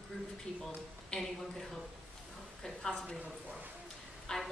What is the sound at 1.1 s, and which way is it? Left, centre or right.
Speech, centre.